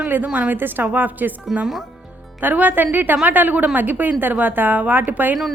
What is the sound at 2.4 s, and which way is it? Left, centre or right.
A woman's voice, right.